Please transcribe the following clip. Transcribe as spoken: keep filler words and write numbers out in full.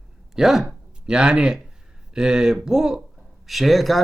Ya yani e, bu şeye karşı.